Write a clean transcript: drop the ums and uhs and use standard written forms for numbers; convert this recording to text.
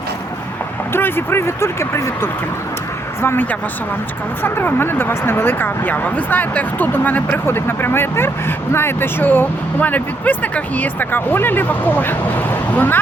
Друзі, привітульки, привітульки. З вами я, ваша ламочка Олександрова. У мене до вас невелика об'ява. Ви знаєте, хто до мене приходить на прямий етер. Знаєте, що у мене в підписниках є така Оля Лівакова. Вона